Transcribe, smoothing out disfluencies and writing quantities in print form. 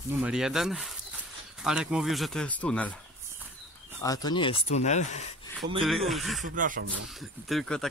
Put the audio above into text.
Numer 1. Arek mówił, że to jest tunel. Ale to nie jest tunel. Pomyliłem się, przepraszam. No. Tylko